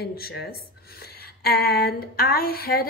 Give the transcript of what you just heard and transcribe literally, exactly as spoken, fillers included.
Inches, and I had